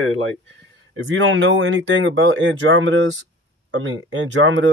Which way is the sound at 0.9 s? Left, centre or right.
Right.